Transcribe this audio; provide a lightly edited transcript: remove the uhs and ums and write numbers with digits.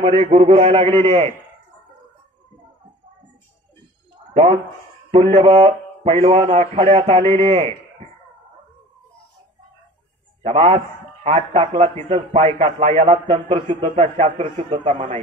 मध्ये गुरगुरायला लागलेली आहे. दोन तुल्यबळ पैलवान आखाड्यात आलेले आहे. शबास, हात टाकला तिथंच पाय काटला. याला तंत्रशुद्धता, शास्त्रशुद्धता म्हणायची.